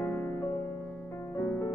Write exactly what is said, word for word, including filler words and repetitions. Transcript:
(no speech)